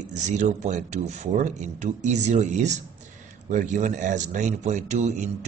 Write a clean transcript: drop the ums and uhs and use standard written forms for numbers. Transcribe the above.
0.24 into E0 is, we are given as 9.2 into